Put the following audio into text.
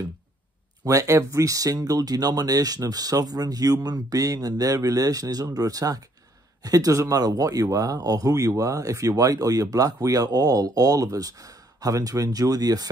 Where every single denomination of sovereign human being and their relation is under attack. It doesn't matter what you are or who you are, if you're white or you're black, we are all of us, having to endure the effects.